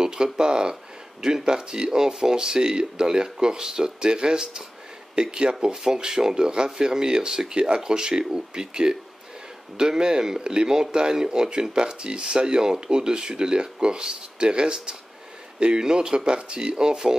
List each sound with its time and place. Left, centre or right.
0.0 s speech: right